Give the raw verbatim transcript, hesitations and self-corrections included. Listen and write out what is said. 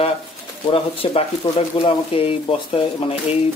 ওরা হচ্ছে বাকি প্রোডাক্টগুলো আমাকে এই বস্তায় মানে এই।